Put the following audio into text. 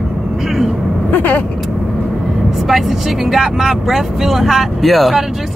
Spicy chicken got my breath feeling hot. Yeah. Try to drink.